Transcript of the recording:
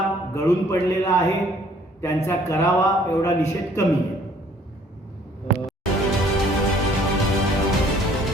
गळून पडलेला आहे. त्यांचा करावा एवढा निषेध कमी आहे.